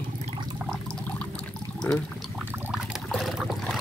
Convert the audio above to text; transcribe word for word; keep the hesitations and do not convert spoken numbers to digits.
Ừ.